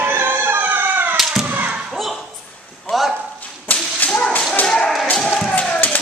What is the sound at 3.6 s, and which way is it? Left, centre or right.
Whip, left.